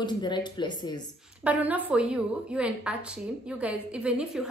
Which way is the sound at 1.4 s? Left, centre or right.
Centre.